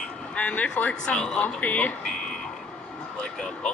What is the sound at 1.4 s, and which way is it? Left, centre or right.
Speech, left.